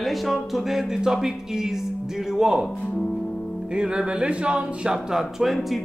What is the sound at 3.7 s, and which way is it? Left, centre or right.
Speech, centre.